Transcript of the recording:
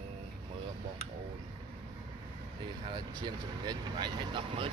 មើលបងប្អូននេះហៅជាងជំនាញបែកឲ្យដោះមើល។